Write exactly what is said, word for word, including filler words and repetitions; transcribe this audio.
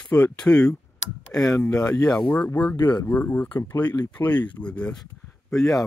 Foot two, and uh, yeah, we're we're good. We're we're completely pleased with this. But yeah.